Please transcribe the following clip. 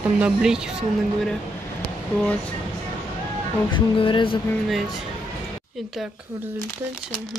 Там на блике, условно говоря. Вот. В общем говоря, запоминайте. Итак, в результате.